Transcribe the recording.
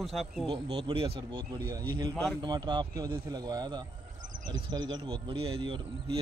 आपको बहुत बढ़िया सर, बहुत बढ़िया। ये हिल्टन टमाटर आपके वजह से लगवाया था और इसका रिजल्ट बहुत बढ़िया है जी। और ये।